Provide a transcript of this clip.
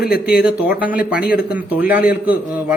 എത്തിയത് തോട്ടങ്ങളിൽ പണിയെടുക്കുന്ന തൊഴിലാളികൾക്ക്.